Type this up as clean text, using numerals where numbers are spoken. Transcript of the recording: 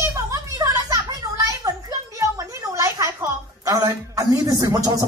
บอกว่ามีโทรศัพท์ให้หนูไลฟ์เหมือนเครื่องเดียวเหมือนที่หนูไลฟ์ขายของ อะไร อันนี้เป็นสื่อมวลชน